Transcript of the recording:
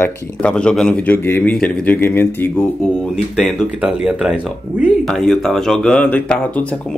Aqui. Eu tava jogando videogame, aquele videogame antigo, o Nintendo que tá ali atrás, ó. Ui! Aí eu tava jogando e tava tudo se acumulando.